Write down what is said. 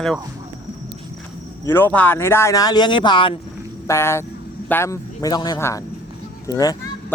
เร็ว ยูโรผ่านให้ได้นะ เลี้ยงให้ผ่าน แต่แต้มไม่ต้องให้ผ่าน ถูกไหม?